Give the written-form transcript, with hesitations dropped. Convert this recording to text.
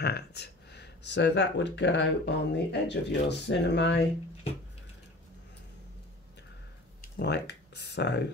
Hat. So that would go on the edge of your Sinamay, like so.